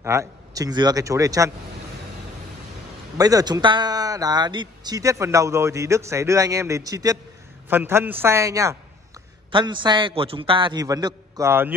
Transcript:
Đấy, chính giữa cái chỗ để chân. Bây giờ chúng ta đã đi chi tiết phần đầu rồi thì Đức sẽ đưa anh em đến chi tiết phần thân xe nha. Thân xe của chúng ta thì vẫn được.